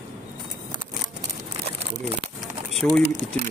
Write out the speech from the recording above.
これ、醤油いってみよう。